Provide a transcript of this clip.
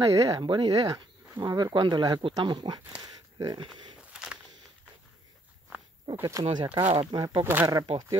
Buena idea, buena idea. Vamos a ver cuándo la ejecutamos, pues. Sí. Porque esto no se acaba, hace poco se reposteó.